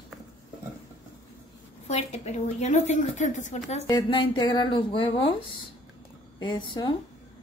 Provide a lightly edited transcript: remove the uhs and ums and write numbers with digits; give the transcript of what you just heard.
Fuerte, pero yo no tengo tantas fuerzas. Edna integra los huevos. Eso.